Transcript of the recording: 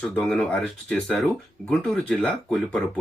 దొంగను అరెస్టు చేశారు గుంటూరు జిల్లా కొల్లిపర.